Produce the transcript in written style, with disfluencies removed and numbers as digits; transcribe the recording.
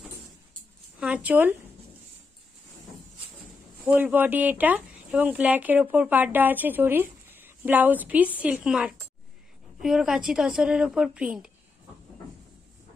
আঁচল, whole body এটা, এবং ব্ল্যাকের ওপর পাড্ডা আছে জরির, blouse piece silk mark, pure গাছি তসরের ওপর প্রিন্ট।